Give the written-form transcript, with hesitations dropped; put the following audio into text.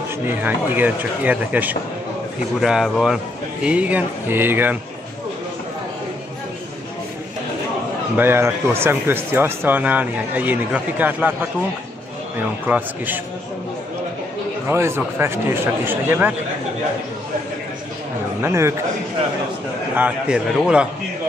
És néhány igencsak érdekes figurával. Igen, igen. Bejárattól szemközti asztalnál néhány egyéni grafikát láthatunk. Nagyon klassz kis rajzok, festések és egyebek. Nagyon menők. Áttérve róla.